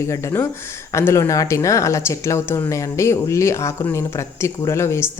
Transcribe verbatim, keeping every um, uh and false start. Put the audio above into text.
ఉల్లిగడ్డను అందులో నాటిన అలా చెట్లు అవుతూ ఉన్నాయండి. ఉల్లి ఆకును నేను ప్రతి కూరలో వేస్తూ.